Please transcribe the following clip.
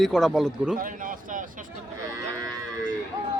করা বলদ গরু।